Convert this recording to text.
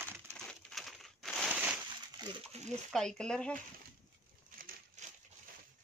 ये देखो, ये स्काई कलर है।